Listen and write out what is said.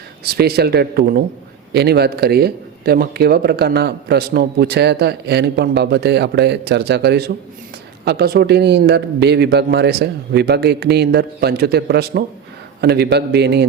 Special TET 2નું, એની વાત કરીએ તો એમાં કેવા પ્રકારના પ્રશ્નો પૂછાયા હતા એની પણ બાબતે આપણે ચર્ચા કરીશું. આ કસોટીની અંદર બે વિભાગમાં રહેશે. વિભાગ એકની અંદર 75 પ્રશ્નો અને વિભાગ બેની.